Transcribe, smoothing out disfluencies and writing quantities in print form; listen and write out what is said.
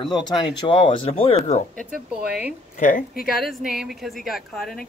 Little tiny Chihuahua. Is it a boy or a girl? It's a boy. Okay. He got his name because he got caught in a